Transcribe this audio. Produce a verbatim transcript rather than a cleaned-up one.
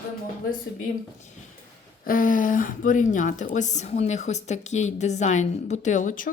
Ви могли собі е, порівняти. Ось у них ось такий дизайн бутилочок.